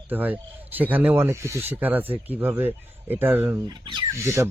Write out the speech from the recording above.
হয়, সেখানেও অনেক কিছু শেখার আছে, কিভাবে এটার যেটা।